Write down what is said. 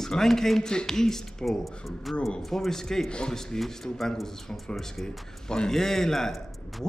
Man came to East, bro. For real. Forest Gate, obviously, still Bangles is from Forest Gate. But yeah, like,